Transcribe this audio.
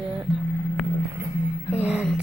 And.